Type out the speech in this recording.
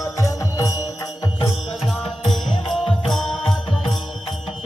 सुख झाले ओ साजनी.